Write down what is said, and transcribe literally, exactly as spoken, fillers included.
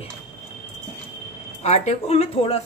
आटे को हमें थोड़ा।